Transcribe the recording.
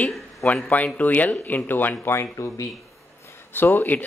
1.2L into 1.2B. So it